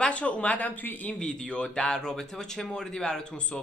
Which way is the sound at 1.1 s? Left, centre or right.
Centre.